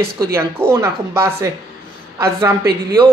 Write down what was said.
Di Ancona con base a zampe di leone.